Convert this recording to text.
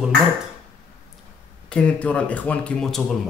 بالمرض، كاينين الطيور الاخوان كيموتوا بالمرض.